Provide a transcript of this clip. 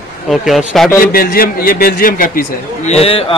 Okay, और start ये Belgium का पीस है। ये।